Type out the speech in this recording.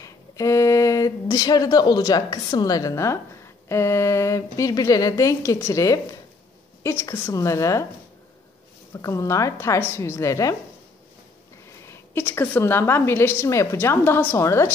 Dışarıda olacak kısımlarını birbirlerine denk getirip iç kısımları, bakın bunlar ters yüzleri. İç kısımdan ben birleştirme yapacağım. Daha sonra da